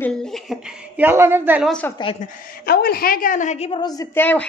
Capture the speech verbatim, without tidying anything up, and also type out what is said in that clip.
بالله. يلا نبدا الوصفة بتاعتنا. أول حاجة أنا هجيب الرز بتاعي.